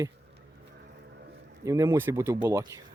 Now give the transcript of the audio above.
І вони мусять бути в болоті.